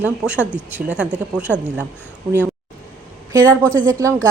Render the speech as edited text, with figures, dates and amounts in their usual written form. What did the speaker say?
প্রসাদ দিচ্ছিল, এখান থেকে প্রসাদ নিলাম। উনি ফেরার পথে দেখলাম।